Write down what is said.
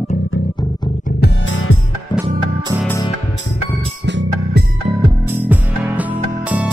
(no speech)